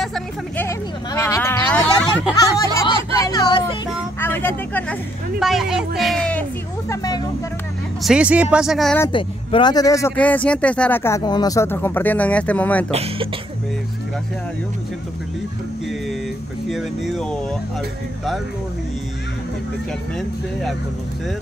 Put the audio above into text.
Esa es mi familia, es mi mamá, obviamente. A vos ya te conocen. A vos ya te conocen. Vaya, si gustan, ven a buscar una mesa. Sí, pasen adelante. Pero antes de eso, ¿qué se siente estar acá con nosotros compartiendo en este momento? Pues gracias a Dios me siento feliz porque pues sí he venido a visitarlos y especialmente a conocer.